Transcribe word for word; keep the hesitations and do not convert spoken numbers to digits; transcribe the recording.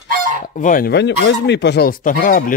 Вань, Вань, возьми, пожалуйста, грабли.